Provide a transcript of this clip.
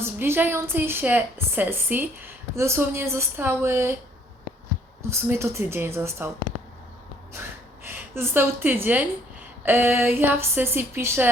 Zbliżającej się sesji. Dosłownie zostały. No w sumie to tydzień został. Został tydzień. Ja w sesji piszę.